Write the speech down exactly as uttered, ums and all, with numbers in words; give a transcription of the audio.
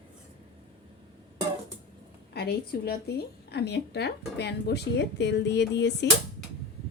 আর এই চুলাতেই আমি একটা প্যান বসিয়ে তেল দিয়ে দিয়েছি।